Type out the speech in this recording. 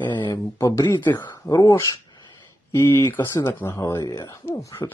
побритых рож и косынок на голове. Ну, что.